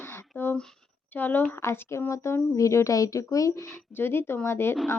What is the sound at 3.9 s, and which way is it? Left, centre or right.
Speech, left.